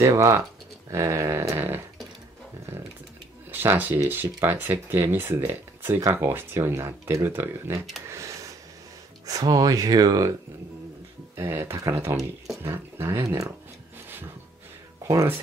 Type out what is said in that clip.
では、シャーシ失敗、設計ミスで追加工必要になってるというね。そういう、タカラトミー。なんやねんろ。これ。